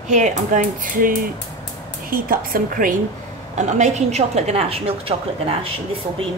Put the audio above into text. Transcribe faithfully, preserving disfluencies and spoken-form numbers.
Here I'm going to heat up some cream. Um, I'm making chocolate ganache, milk chocolate ganache, and this will be